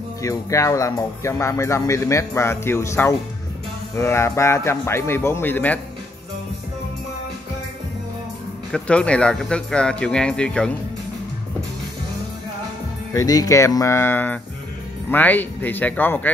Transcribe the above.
Chiều cao là 135 mm và chiều sâu là 374 mm. Kích thước này là kích thước chiều ngang tiêu chuẩn. Thì đi kèm máy thì sẽ có một cái.